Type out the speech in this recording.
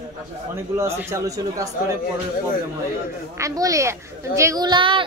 অনেকগুলো আছে চালু চালু কাজ করে, পরে প্রবলেম হয়ে যায়। আমি বলি যেগুলা।